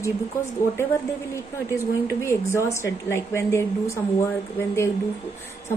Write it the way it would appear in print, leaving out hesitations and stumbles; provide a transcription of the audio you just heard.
Because whatever they will eat, no, it is going to be exhausted. Like when they do some work, when they do some